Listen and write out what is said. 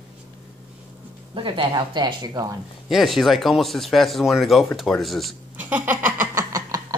Look at that, how fast you're going. Yeah, she's like almost as fast as one of the gopher tortoises.